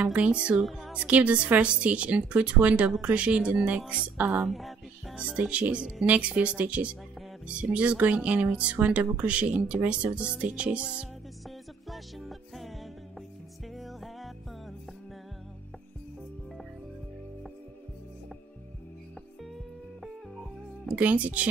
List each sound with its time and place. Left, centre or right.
0.1 s speech: right
0.6 s music: centre
0.9 s speech: right
4.3 s music: centre
5.1 s speech: right
11.4 s music: centre
13.7 s music: centre
20.9 s speech: right